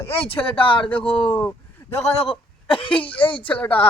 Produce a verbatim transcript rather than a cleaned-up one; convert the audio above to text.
এই ছেলেটার দেখো দেখো দেখো, এই এই ছেলেটা।